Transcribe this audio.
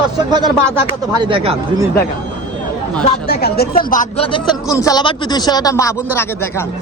দর্শক ভাইদের বাজা কত ভারী দেখান, জিনিস দেখান, জাত দেখান, দেখছেন বাটগুলো দেখছেন কোন চালাবাট পৃথিবীর সেরাটা মা বোনদের আগে দেখান।